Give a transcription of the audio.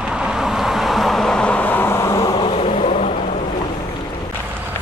(no speech)